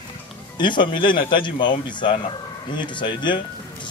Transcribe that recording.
Hii familia inahitaji maombi sana. Nyinyi tusaidie.